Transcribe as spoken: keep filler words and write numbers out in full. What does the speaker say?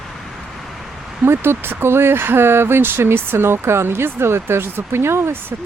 Ми тут, коли е, в інше місце на океан їздили, теж зупинялися.